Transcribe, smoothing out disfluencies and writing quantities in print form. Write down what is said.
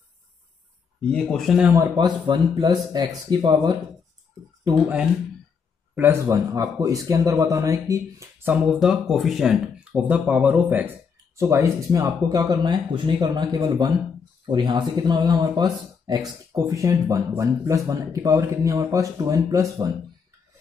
ये क्वेश्चन है हमारे पास 1 प्लस एक्स की power 2n plus 1। आपको इसके अंदर बताना है कि sum of the coefficient of the power of x। So guys इसमें आपको क्या करना है, कुछ नहीं करना, केवल 1 और यहाँ से कितना होगा हमारे पास x coefficient 1, 1 plus 1 की पावर कितनी है हमारे पास 2n plus 1।